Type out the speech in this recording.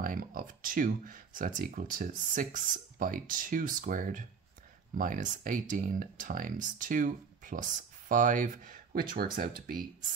Of 2, so that's equal to 6 by 2 squared minus 18 times 2 plus 5, which works out to be